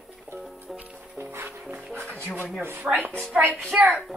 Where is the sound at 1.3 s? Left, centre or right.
Right.